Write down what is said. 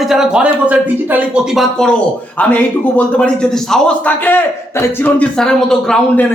যারা ঘরে বসে ডিজিটালি প্রতিবাদ করো, আমি এইটুকু বলতে পারি, যদি সাহস থাকে তাহলে চিরঞ্জিত স্যারের মতো গ্রাউন্ডে।